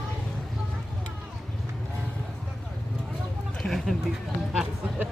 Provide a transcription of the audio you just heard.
Dito na.